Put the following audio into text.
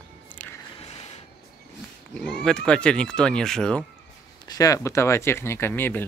В этой квартире никто не жил. Вся бытовая техника, мебель.